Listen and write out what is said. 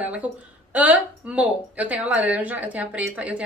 Dela, que eu amo. Eu tenho a laranja, eu tenho a preta, eu tenho